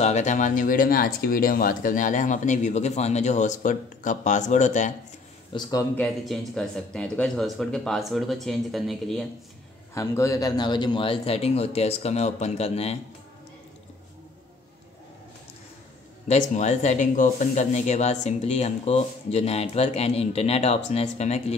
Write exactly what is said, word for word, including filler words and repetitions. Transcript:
स्वागत है हमारी न्यू वीडियो में। आज की वीडियो में बात करने वाले हैं हम अपने वीवो के फ़ोन में जो हॉटस्पॉट का पासवर्ड होता है उसको हम कैसे चेंज कर सकते हैं। तो गाइस हॉटस्पॉट के पासवर्ड को चेंज करने के लिए हमको क्या करना होगा, जो मोबाइल सेटिंग होती है उसको हमें ओपन करना है। Guys mobile setting को ओपन करने के बाद सिंपली हमको जो network and internet option है इस पर हमें क्लिक।